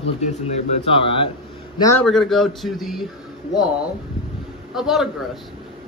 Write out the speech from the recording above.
Of dents in there, but it's all right. Now we're going to go to the wall of autographs.